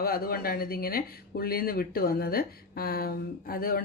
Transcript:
അതുകൊണ്ടാണ് ഇതിങ്ങനെ ഉള്ളിൽ നിന്ന് വിട്ടു വന്നത്. അതുകൊണ്ട്.